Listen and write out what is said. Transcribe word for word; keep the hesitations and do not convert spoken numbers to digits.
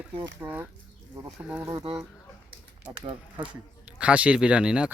তো আপনার যত সম্ভাবনা এটা আপনার খাসি। খাসির বিরিয়ানি না?